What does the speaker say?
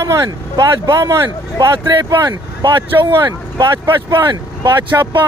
552, 553, 554, 555, 556।